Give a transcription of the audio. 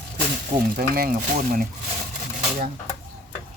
ทั้งกุ้งทั้งแมงกะพรุนมื้อนี้ หลายอย่าง